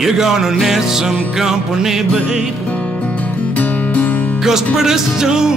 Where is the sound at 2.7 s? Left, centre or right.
Left.